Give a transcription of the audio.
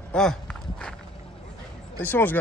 Essence.